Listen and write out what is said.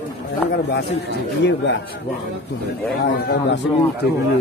Ini kalau bahasa piye, Mbah? Nah, kalau bahasa ini piye?